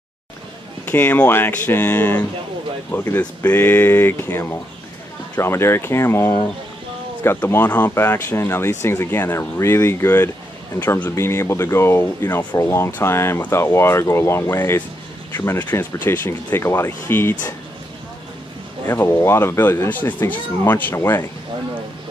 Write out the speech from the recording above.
Camel action. Look at this big camel. Dromedary camel. It's got the one hump action. Now these things, again, they're really good in terms of being able to go, you know, for a long time without water, go a long ways. Tremendous transportation, can take a lot of heat. They have a lot of abilities. This thing's just munching away.